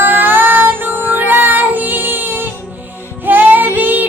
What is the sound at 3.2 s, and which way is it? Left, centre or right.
Child singing, right.